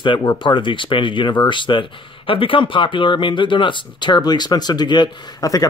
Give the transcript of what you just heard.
That were part of the expanded universe that have become popular. I mean, they're not terribly expensive to get. I think I